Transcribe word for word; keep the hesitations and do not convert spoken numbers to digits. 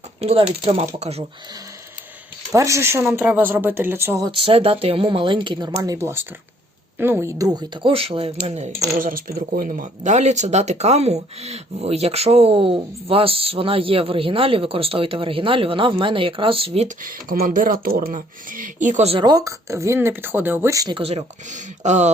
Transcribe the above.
Ну, навіть трьома покажу. Перше, що нам треба зробити для цього, це дати йому маленький нормальний бластер. Ну і другий також, але в мене його зараз під рукою нема. Далі це дати каму. В- Якщо у вас вона є в оригіналі, використовуйте в оригіналі, вона в мене якраз від командира Торна. І козирок, він не підходить, обичний козирьок. Е,